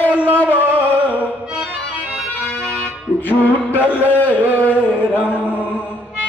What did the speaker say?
Love जुटले Ram.